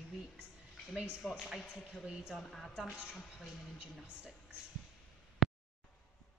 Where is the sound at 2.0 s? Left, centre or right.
Centre.